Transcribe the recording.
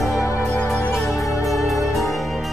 (no speech)